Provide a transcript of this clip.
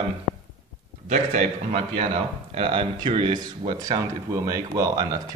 Duct tape on my piano, and I'm curious what sound it will make. Well, I'm not